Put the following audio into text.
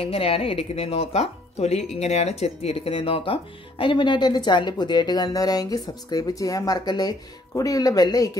എങ്ങനെയാണ് എടുക്കുന്നതെന്ന് നോക്കാം. തൊലി ഇങ്ങനെയാണ് ചെത്തി എടുക്കുന്നതെന്ന് നോക്കാം. അതിന് മുന്നായിട്ട് എന്റെ ചാനൽ പുതിയതായിട്ട് കാണുന്നവരായെങ്കിൽ സബ്സ്ക്രൈബ് ചെയ്യാൻ മറക്കല്ലേ. കൂടിയുള്ള ബെല്ലൈക്കൻ.